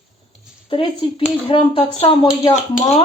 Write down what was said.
35 грам так само, як масло.